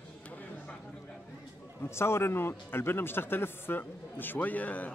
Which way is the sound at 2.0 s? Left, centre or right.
Left.